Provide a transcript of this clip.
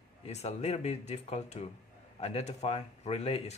It's a little bit difficult to identify. Relay is